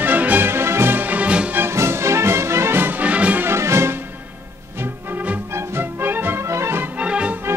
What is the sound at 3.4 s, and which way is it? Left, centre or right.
Music, right.